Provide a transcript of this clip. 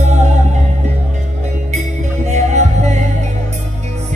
내 앞에.